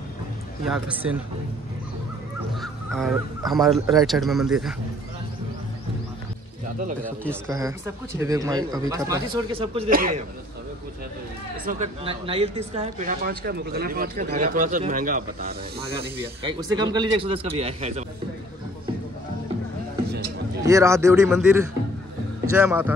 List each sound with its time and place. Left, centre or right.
0.7 s speech: centre
2.6 s speech: centre
6.8 s speech: right
7.2 s speech: centre
11.6 s speech: centre
20.6 s speech: centre